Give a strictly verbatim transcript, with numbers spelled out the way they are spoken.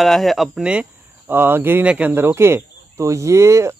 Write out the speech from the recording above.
है अपने गरेना के अंदर। ओके, तो ये।